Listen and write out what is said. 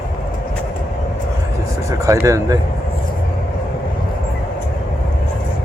이제 슬슬 가야 되는데.